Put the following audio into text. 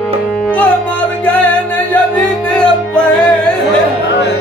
او مر گئے نیں یزیدی پئے۔